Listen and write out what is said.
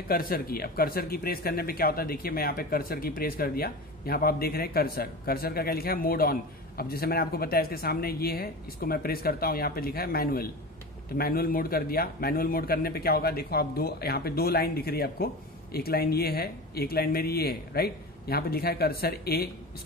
Cursor की। अब cursor की प्रेस करने पे क्या होता है, देखिए मैं यहाँ पे कर्सर की प्रेस कर दिया, यहाँ पर आप देख रहे हैं कर्सर, कर्सर का क्या लिखा है, मोड ऑन। अब जैसे मैंने आपको बताया इसके सामने ये है, इसको मैं प्रेस करता हूँ, यहाँ पे लिखा है मैनुअल, तो मैनुअल मोड कर दिया। मैनुअल मोड करने पे क्या होगा, देखो आप यहाँ पे दो लाइन दिख रही है आपको, एक लाइन ये है, एक लाइन मेरी ये है, राइट। यहाँ पे लिखा है कर्सर ए, इसको।